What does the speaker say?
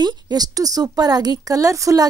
ಎಷ್ಟು ಸೂಪರ್ ಆಗಿ ಕಲರ್ಫುಲ್.